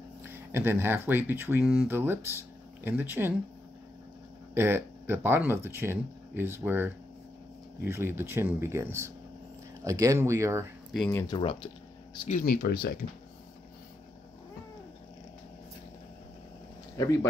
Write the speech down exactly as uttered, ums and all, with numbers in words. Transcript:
And then halfway between the lips and the chin, at the bottom of the chin is where usually the chin begins. Again, we are being interrupted. Excuse me for a second. Everybody.